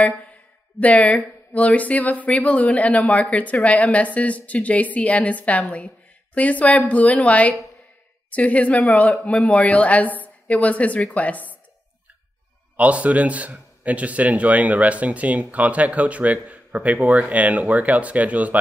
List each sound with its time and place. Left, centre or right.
0.7 s speech: left
12.7 s a man's voice: right